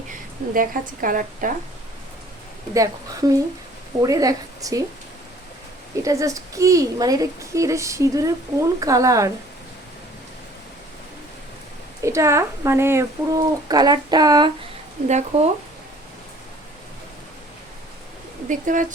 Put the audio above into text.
দেখাচ্ছি কালারটা। দেখো আমি পরে দেখাচ্ছি। এটা জাস্ট কি, মানে এটা কি, এটা সিঁদুরের কোন কালার এটা, মানে পুরো কালারটা দেখো, দেখতে পাচ্ছ?